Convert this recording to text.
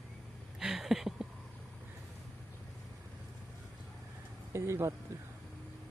Ini mati.